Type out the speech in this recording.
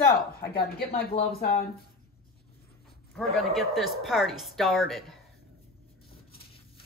So I got to get my gloves on. We're going to get this party started.